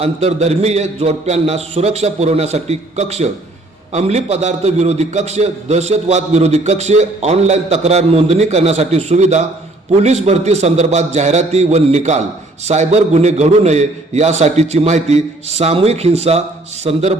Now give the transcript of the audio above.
आंतरधर्मीय जोडप्यांना सुरक्षा पुरवण्यासाठी कक्ष, अंमली पदार्थ विरोधी कक्ष, दहशतवाद विरोधी कक्ष, ऑनलाईन तक्रार नोंदणी करण्यासाठी सुविधा, पोलीस भरती संदर्भात जाहिराती व निकाल, सायबर गुन्हे घडू नये यासाठीची माहिती, सामूहिक हिंसा संदर्भात.